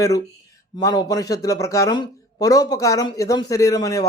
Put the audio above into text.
మన ఉపనిషత్తుల ప్రకారం పరోపకారం ఇదం శరీరం అనే.